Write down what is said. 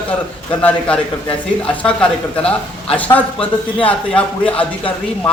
करणारे कार्यकर्ते असेल, अशा कार्यकर्त्याला अशाच पद्धतीने आता यापुढे अधिकारी.